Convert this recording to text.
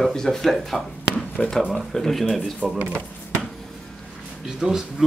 It's a flat tub. Flat tub, huh? Flat tub shouldn't have this problem. It's those blue.